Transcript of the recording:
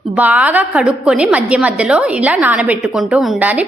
బాగా కడుక్కొని మధ్య మధ్యలో ఇలా నానబెట్టుకుంటూ ఉండాలి.